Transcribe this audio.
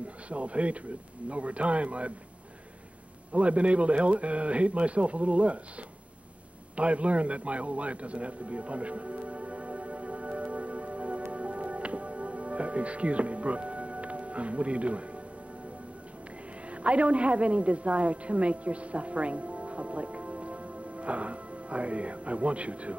Self-hatred. And over time, I've been able to hate myself a little less. I've learned that my whole life doesn't have to be a punishment. Excuse me, Brooke. What are you doing? I don't have any desire to make your suffering public. I want you to.